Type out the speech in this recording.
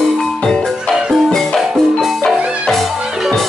(no speech)